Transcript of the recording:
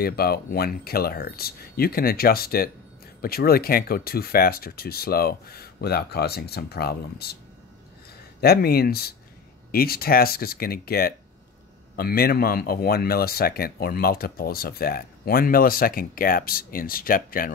About 1 kilohertz. You can adjust it, but you really can't go too fast or too slow without causing some problems. That means each task is going to get a minimum of 1 millisecond or multiples of that. 1 millisecond gaps in step.